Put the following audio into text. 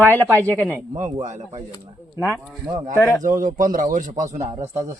व्हायला पाहिजे का नाही? मग व्हायला पाहिजे ना. ना. मग आता जवळजवळ 15 वर्षापासून हा रस्ता.